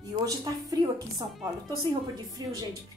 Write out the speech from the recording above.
E hoje tá frio aqui em São Paulo. Eu tô sem roupa de frio, gente,